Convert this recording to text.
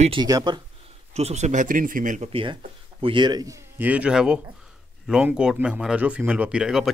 ठीक है, पर जो सबसे बेहतरीन फीमेल पपी है वो ये रहेगी। ये जो है वो लॉन्ग कोट में हमारा जो फीमेल पपी रहेगा।